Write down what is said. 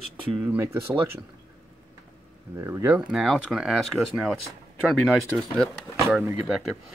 To make the selection. And there we go. Now it's going to ask us, now it's trying to be nice to us. Yep, sorry, let me get back there.